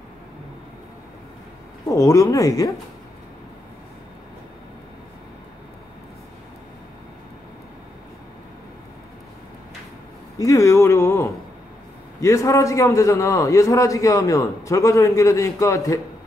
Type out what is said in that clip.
뭐 어렵냐 이게? 이게 왜 어려워? 얘 사라지게 하면 되잖아. 얘 사라지게 하면 절과절 연결해야 되니까.